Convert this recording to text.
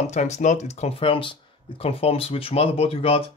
Sometimes not. It confirms which motherboard you got.